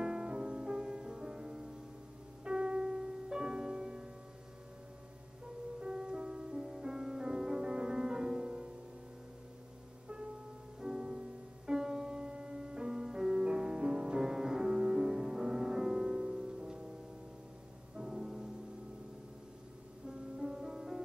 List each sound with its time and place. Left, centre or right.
0.0 s music: right
5.8 s music: right
10.8 s music: right
17.9 s music: right
20.1 s music: right